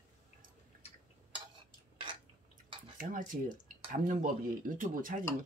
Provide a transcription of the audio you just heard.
장아찌 담는 법이 유튜브 찾으니.